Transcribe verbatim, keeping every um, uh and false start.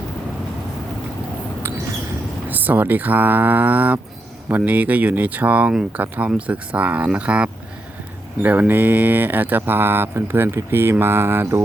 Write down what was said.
สวัสดีครับ วันนี้ก็อยู่ในช่องกระท่อมศึกษานะครับ เดี๋ยววันนี้แอดจะพาเพื่อนๆพี่ๆมาดู